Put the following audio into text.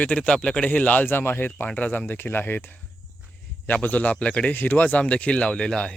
व्यतिरिक्त आपल्याकडे हे लाल जाम आहेत, पांढरा जाम देखील आहेत. या बाजूला आपल्याकडे हिरवा जाम देखील लावलेला आहे.